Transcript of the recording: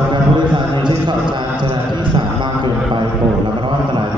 การผู้โดยสารอยู่ที่ขอบชานชาลาที่3มากเกินไปโปรดระมัดระวังอันตราย